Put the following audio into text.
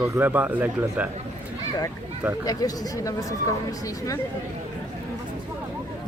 Gleba, leglebe. Tak. Tak. Jak jeszcze dzisiaj nowe słówko wymyśliliśmy?